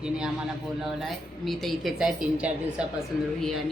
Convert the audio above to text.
तिने आम्हाला बोलावलं आहे. मी तर इथेच आहे 3-4 दिवसापासून. रुही आणि.